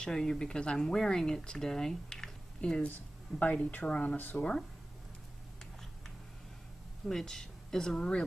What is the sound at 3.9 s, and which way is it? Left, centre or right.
Speech, left.